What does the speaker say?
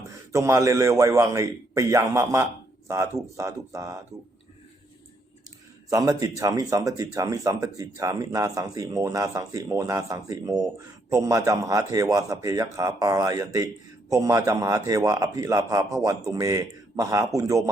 จงมาเร็วๆ ไวๆ ปิยังมะมะ สาธุ สาธุ สาธุ Sampacicchāmi, sampacicchāmi, sampacicchāmi. Nāsaṃsimo, nāsaṃsimo, nāsaṃsimo. Brahmā ca mahādevā sabbe yakkhā palāyanti. Brahmā ca mahādevā abhilābhā bhavantu me. Mahāpuñño.